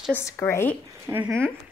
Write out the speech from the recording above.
Just great.